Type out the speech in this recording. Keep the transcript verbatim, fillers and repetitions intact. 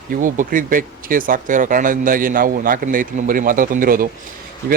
ಇವು ಬಕ್ರೀದ್ ಬ್ಯಾಚ್ಗೆ ಸಾಕ್ತಾ ಇರೋ ಕಾರಣದಿಂದಾಗಿ ನಾವು ನಾಲ್ಕರಿಂದ ಐದು ತಿಂಗಳು ಮರಿ ಮಾತ್ರ ತಂದಿರೋದು. ಇವೇ.